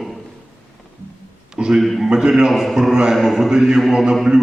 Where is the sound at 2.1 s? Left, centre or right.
Centre.